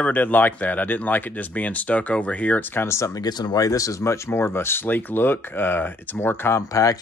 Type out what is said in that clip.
Never did like that. I didn't like it just being stuck over here. It's kind of something that gets in the way. This is much more of a sleek look. It's more compact.